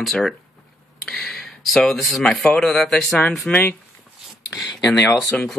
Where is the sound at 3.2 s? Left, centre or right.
Left.